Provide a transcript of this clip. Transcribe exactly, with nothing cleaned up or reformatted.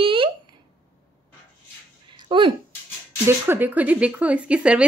ओए देखो देखो जी देखो इसकी सर्विस।